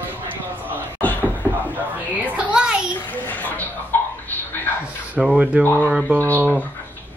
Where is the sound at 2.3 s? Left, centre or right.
Centre.